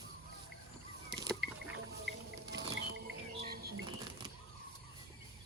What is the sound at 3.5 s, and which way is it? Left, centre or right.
Bird flight, right.